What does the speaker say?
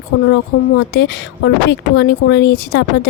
কোনো রকম মতে অল্প একটুখানি করে নিয়েছি। তারপর।